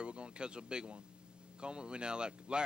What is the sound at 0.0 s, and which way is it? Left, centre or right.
Speech, right.